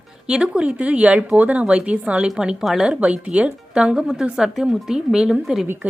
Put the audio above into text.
இதுகுறித்து யாழ் போதனா வைத்தியசாலை பணிப்பாளர் வைத்தியர் தங்கமுத்து சத்தியமூர்த்தி மேலும் தெரிவிக்க.